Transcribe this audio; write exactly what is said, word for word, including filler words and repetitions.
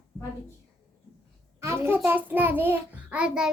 Hadi. Arkadaşlar orada.